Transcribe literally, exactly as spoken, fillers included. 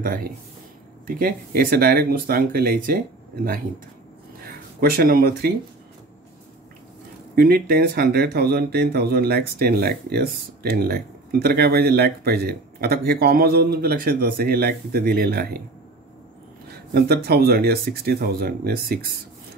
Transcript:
आहे. ठीक आहे, हे असं डायरेक्ट नुसतं अंक लिहायचे नाहीत. Question number three, unit tens, hundred, thousand, ten thousand, lakhs, ten lakh. Yes, ten lakh. नंतर काय पाहिजे? लॅक पाहिजे. आता हे कॉमा जाऊन तुमच्या लक्षात येत असेल, हे लॅक इथं दिलेलं आहे. नंतर thousand, yes, sixty thousand म्हणजे सिक्स.